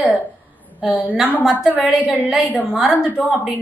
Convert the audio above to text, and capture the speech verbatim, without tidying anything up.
நம்ம மற்ற வேலைகள்ல இதை மறந்துட்டோம் அப்படின்னு.